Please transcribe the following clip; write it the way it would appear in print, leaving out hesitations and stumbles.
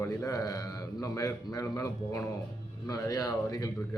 வழியில் இன்னும் மேலும் மேலும் போகணும், இன்னும் நிறையா வழிகள் இருக்குது.